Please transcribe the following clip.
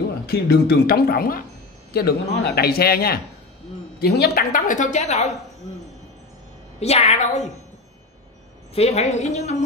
Khi đường trường trống rỗng á, chứ đừng có nói là đầy xe nha. Chị không dám tăng tốc thì thôi chết rồi. Già rồi. Phải ít nhất 50.